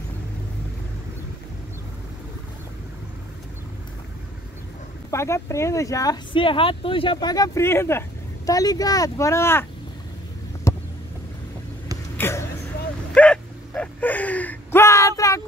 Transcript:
Paga a prenda já. Se errar tudo, já paga a prenda. Tá ligado? Bora lá. 4 a